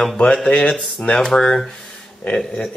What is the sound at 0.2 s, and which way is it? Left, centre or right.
Speech, centre.